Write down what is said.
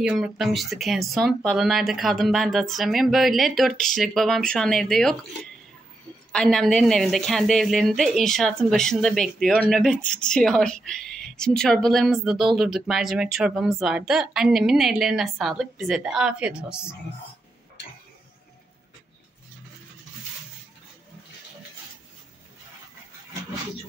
Yumruklamıştık en son. Valla nerede kaldım ben de hatırlamıyorum. Böyle 4 kişilik, babam şu an evde yok. Annemlerin evinde, kendi evlerinde inşaatın başında bekliyor. Nöbet tutuyor. Şimdi çorbalarımızı da doldurduk. Mercimek çorbamız vardı. Annemin ellerine sağlık. Bize de afiyet olsun.